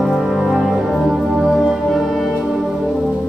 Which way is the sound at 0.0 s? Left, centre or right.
Centre.